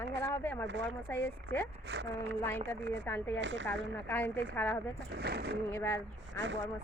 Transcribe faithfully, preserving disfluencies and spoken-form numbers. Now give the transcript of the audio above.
ঝাড়া হবে। আমার বর মশাই এসছে, লাইনটা দিয়ে টানতে যাচ্ছে, কারণ কারেন্টে ছাড়া হবে। এবার আর বরমশাই।